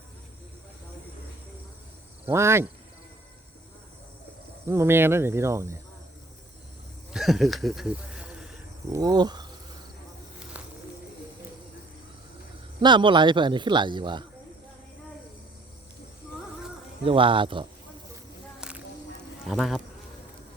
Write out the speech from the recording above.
ว้าย มันบ่แม่นนะนี่พี่น้องนี่ โอ้ น้ำบ่ไหลเพิ่น อันนี้คือไหลวะ อย่าว่าเถาะ ตามมาครับ